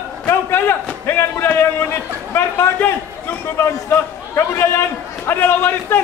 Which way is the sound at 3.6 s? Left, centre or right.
Left.